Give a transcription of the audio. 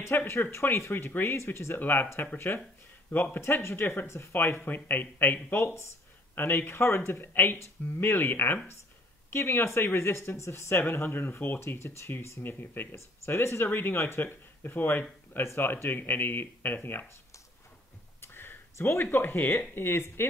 Temperature of 23 degrees, which is at lab temperature. We've got a potential difference of 5.88 volts and a current of 8 milliamps, giving us a resistance of 740 to two significant figures. So this is a reading I took before I started doing anything else. So what we've got here is in